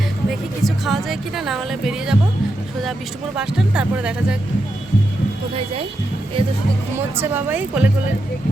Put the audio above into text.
দেখি কিছু খাওয়া যায় কিনা, না হলে বেরিয়ে যাব সোজা বিষ্ণুপুর বাস স্ট্যান্ড, তারপরে দেখা যাক কোথায় যাই। এ তো শুধু ঘুমোচ্ছে বাবাই কোলে কোলে।